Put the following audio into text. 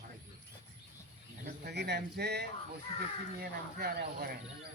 থাকি নামছে, বসি টসি নিয়ে নামছে আর ওখানে।